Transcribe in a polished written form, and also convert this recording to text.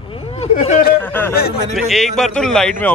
एक बार तो लाइट में।